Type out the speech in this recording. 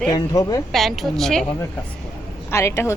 Pant হবে, pant হচ্ছে হবে কাজ করা। আর এটা।